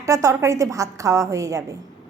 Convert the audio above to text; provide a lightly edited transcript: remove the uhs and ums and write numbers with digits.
একটা তরকারিতে ভাত খাওয়া হয়ে যাবে।